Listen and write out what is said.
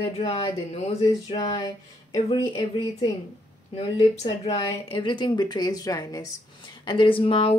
Are dry, the nose is dry, everything, lips are dry, everything betrays dryness. And there is mouth.